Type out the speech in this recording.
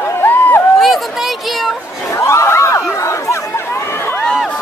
Please and thank you.